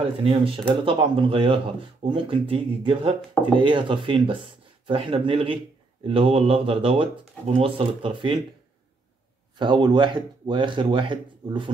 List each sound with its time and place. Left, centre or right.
0.0 s speech: right
9.6 s speech: centre